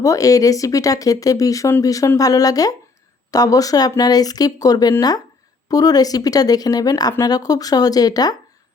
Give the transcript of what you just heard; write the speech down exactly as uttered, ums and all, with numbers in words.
এই রেসিপিটা খেতে ভীষণ ভীষণ ভালো লাগে, তো অবশ্যই আপনারা স্কিপ করবেন না, পুরো রেসিপিটা দেখে নেবেন। আপনারা খুব সহজে এটা।